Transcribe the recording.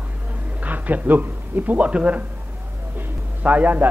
Kaget loh, ibu kok dengar? Saya ndak.